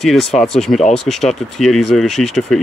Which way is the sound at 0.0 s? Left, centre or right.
Centre.